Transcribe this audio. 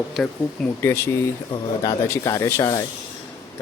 बघतोय खूप मोठी अशी दादाची कार्यशाळा आहे.